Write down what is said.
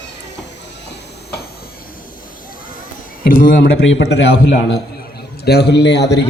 അടുത്തത് നമ്മുടെ പ്രിയപ്പെട്ട രാഹുലാണ്. രാഹുലിനെ ആദരിക്കും.